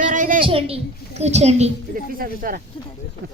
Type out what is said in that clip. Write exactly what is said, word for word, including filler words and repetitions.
కూర్చోండి, కూర్చోండి.